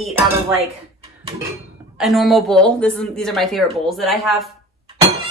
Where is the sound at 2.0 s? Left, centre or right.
Centre.